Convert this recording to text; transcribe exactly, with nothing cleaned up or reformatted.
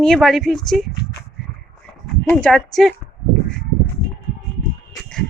নিয়ে বাড়ি ফিরছি, যাচ্ছে।